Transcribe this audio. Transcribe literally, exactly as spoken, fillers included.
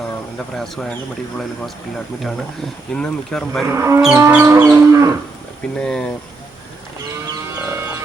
എന്താ പറയുക, അസുഖമായതുകൊണ്ട് മെഡിക്കൽ കോളേജിൽ ഹോസ്പിറ്റലിൽ അഡ്മിറ്റാണ്. ഇന്ന് മിക്കവാറും വരും. പിന്നെ.